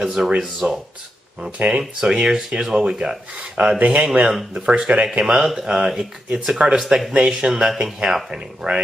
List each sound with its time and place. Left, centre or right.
0.0 s speech: centre
1.6 s speech: right
3.5 s speech: right
5.2 s speech: centre